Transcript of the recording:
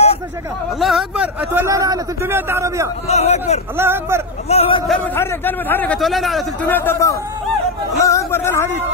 الله أكبر. اتولانا على 300 عربية. الله أكبر، الله أكبر، الله أكبر. ده المتحرك، ده المتحرك. اتولانا على 300 دبابة. الله أكبر. ده الحديد.